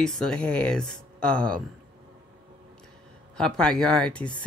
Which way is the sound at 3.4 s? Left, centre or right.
Centre.